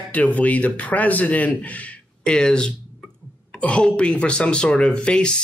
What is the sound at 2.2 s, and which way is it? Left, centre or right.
Speech, centre.